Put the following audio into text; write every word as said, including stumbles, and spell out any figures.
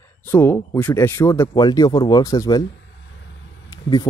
So we should assure the quality of our works as well before.